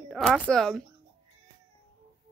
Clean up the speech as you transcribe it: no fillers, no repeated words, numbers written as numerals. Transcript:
Awesome.